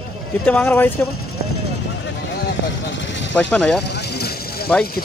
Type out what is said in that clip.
कितने मांग रहा भाई इसके? 55,000 भाई।